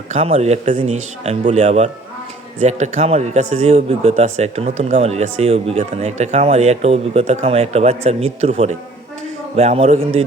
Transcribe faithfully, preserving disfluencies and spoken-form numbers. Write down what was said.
খামারের একটা জিনিস আমি বলি আবার, যে একটা খামারির কাছে যে অভিজ্ঞতা আছে, একটা নতুন খামারির কাছে এই অভিজ্ঞতা নেই। একটা খামারি একটা অভিজ্ঞতা কামায় একটা বাচ্চার মৃত্যুর পরে। ভাই আমারও কিন্তু।